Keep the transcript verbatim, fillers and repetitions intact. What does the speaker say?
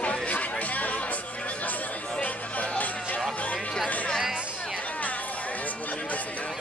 Chocolate. Yeah.